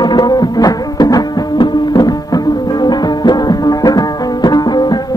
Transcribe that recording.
(no speech)